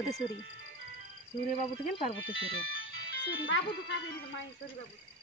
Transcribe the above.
ସୁରି। ସୂର୍ଯ୍ୟ ବାବୁ ଟିକେ ପାର୍ବତୀ ସୂର୍ଯ୍ୟ। ବାବୁ।